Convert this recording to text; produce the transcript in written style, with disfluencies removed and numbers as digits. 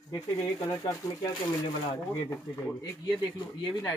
देखते जाइए colour chart में क्या क्या मिलने वाला है, ये देखते जाइए। एक ये देख लो, ये भी।